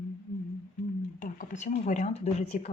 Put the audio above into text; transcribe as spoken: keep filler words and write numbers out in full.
Так, а по цьому варіанту дуже цікаво.